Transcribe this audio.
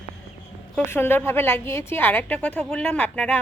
খুব সুন্দরভাবে লাগিয়েছি। আর একটা কথা বললাম, আপনারা।